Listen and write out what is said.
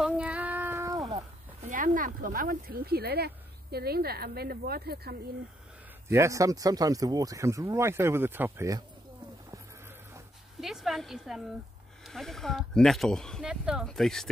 ยาวแบบยามน้ำท่วมมามันถึงผีเลยเนี่ย You think that when the water come in? Yeah, sometimes the water comes right over the top here. This one is what you call? Nettle. Nettle. They